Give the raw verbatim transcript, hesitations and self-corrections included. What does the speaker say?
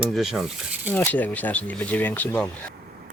Pięćdziesiątka. No właśnie tak myślałem, że nie będzie większy. Dobra.